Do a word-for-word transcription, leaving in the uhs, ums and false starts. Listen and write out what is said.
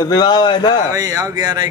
विवाह है ना? हाँ भाई, आओ गया।